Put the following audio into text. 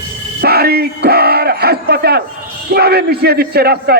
বাড়ি ঘর হাসপাতাল কিভাবে মিশিয়ে দিচ্ছে রাস্তায়।